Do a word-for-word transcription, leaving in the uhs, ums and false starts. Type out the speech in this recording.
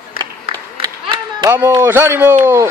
Vamos, ánimo.